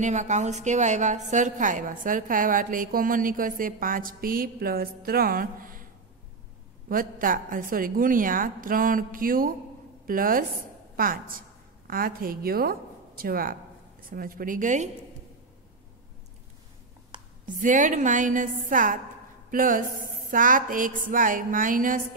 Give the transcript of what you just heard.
બંનેમાં કૌંસ કેવા આવ્યા? સરખા આવ્યા. સરખા આવ્યા એટલે એ કોમન નીકળશે. 5 પી પ્લસ 3 વત્તા, સોરી, ગુણ્યા 3 ક્યુ પ્લસ 5. આ થઈ ગયો જવાબ. સમજ પડી ગઈ? Z minus 7 plus 7 x Y minus.